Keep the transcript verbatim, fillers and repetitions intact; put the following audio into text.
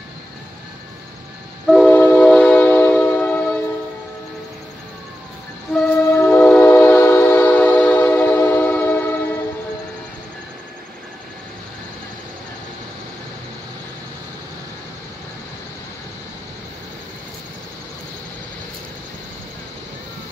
(no speech)